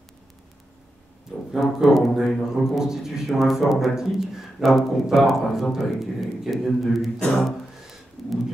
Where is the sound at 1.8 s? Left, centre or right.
Centre.